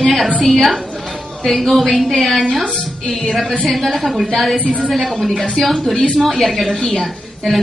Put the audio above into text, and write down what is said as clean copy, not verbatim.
García, tengo 20 años y represento a la Facultad de Ciencias de la Comunicación, Turismo y Arqueología de la